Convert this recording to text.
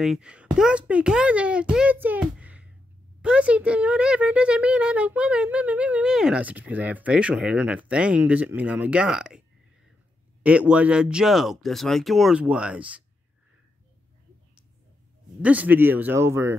Just because I have tits and pussy and whatever doesn't mean I'm a woman. And I said, just because I have facial hair and a thing doesn't mean I'm a guy. It was a joke, just like yours was. This video is over.